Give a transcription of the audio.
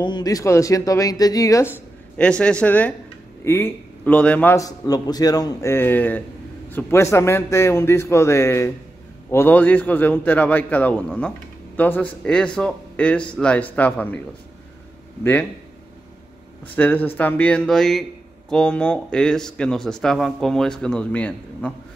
Un disco de 120 GB SSD y lo demás lo pusieron supuestamente un disco de o dos discos de 1 terabyte cada uno, ¿no? Entonces eso es la estafa, amigos. Bien, ustedes están viendo ahí cómo es que nos estafan, cómo es que nos mienten, ¿no?